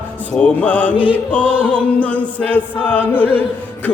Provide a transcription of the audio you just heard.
소망이 없는 세상을.